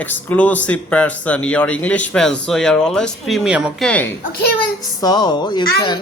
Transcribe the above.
Exclusive person. You're Englishman, so you're always premium, okay? Okay, well, So you can.